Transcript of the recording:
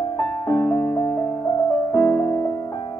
(no speech)